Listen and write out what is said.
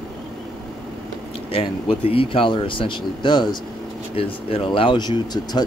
And what the eCollar essentially does is it allows you to